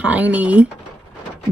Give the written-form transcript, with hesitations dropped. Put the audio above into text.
Tiny.